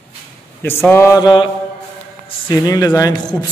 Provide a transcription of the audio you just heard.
ये सारा ceiling design खूब।